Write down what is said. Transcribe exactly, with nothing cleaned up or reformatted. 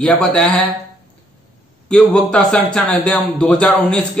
यह बताया है कि उपभोक्ता संरक्षण अधिनियम दो हज़ार उन्नीस।